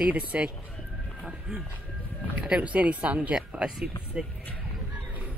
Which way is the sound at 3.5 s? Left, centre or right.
Centre.